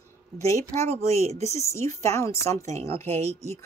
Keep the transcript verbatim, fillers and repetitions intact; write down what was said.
They probably, this is, you found something, okay? You